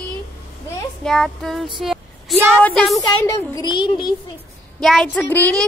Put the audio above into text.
This? Yeah, tulsi. So some kind of green leafy. Yeah, it's a green leaf.